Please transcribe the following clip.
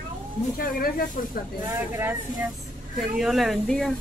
Muchas gracias por su atención. Gracias. Que Dios le bendiga.